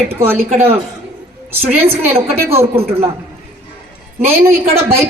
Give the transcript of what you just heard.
పెట్టుకోవాలి. ఇక్కడ స్టూడెంట్స్కి నేను ఒక్కటే కోరుకుంటున్నా, నేను ఇక్కడ.